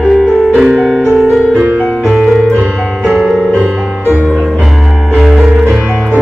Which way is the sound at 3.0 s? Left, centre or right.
Centre.